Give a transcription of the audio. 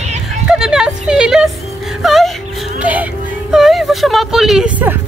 Cadê minhas filhas? Ai, vou chamar a polícia.